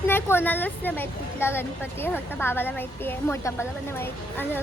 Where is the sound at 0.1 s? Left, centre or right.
Centre.